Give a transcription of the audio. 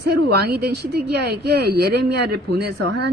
새로 왕이 된 시드기야에게 예레미야를 보내서 하나님.